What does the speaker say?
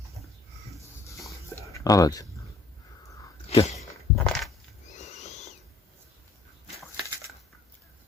Al hadi. Gel.